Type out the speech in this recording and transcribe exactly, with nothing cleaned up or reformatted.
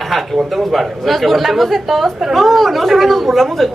Ajá, que aguantemos vara. O sea, que Nos burlamos aguantemos- de todos, pero no nos No, no solo nos gusta que nos- burlamos de